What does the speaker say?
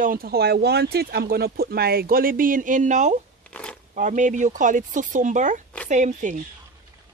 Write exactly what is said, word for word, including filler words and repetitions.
Down to how I want it. I'm gonna put my gully bean in now, or maybe you call it susumber, same thing.